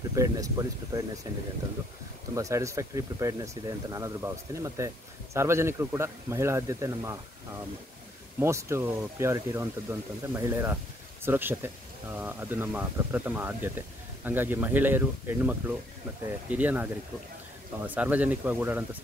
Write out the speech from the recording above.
Preparedness, police preparedness ಏನಿದೆ ಅಂತಂದು ತುಂಬ ಸ್ಯಾಟಿಸ್ಫ್ಯಾಕ್ಟರಿ ಪ್ರಿಪೇರ್ಡ್ನೆಸ್ ಇದೆ ಅಂತ ನಾನಾದರೂ ಭಾವಿಸ್ತೀನಿ. ಮತ್ತು ಸಾರ್ವಜನಿಕರು ಕೂಡ ಮಹಿಳಾ ಆದ್ಯತೆ ನಮ್ಮ ಮೋಸ್ಟ್ ಪ್ರಿಯಾರಿಟಿ ಇರುವಂಥದ್ದು ಅಂತಂದರೆ ಮಹಿಳೆಯರ ಸುರಕ್ಷತೆ, ಅದು ನಮ್ಮ ಪ್ರಪ್ರಥಮ ಆದ್ಯತೆ. ಹಾಗಾಗಿ ಮಹಿಳೆಯರು, ಹೆಣ್ಣುಮಕ್ಕಳು ಮತ್ತು ಹಿರಿಯ ನಾಗರಿಕರು ಸಾರ್ವಜನಿಕವಾಗಿ ಓಡಾಡೋಂಥ.